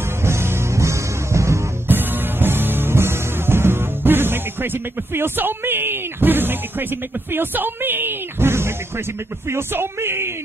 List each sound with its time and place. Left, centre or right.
0.2 s music: right
1.9 s music: right
9.5 s speech: right